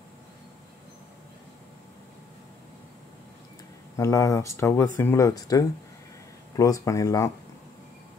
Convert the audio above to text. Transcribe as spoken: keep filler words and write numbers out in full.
நல்லா ஸ்டவ்வை சிம்மில் வச்சுட்டு க்ளோஸ் பண்ணிடலாம்.